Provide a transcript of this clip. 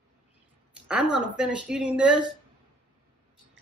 I'm going to finish eating this.